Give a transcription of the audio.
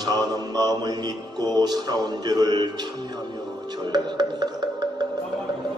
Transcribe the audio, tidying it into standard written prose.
사는 마음을 잊고 살아온 죄를 참회하며 절합니다.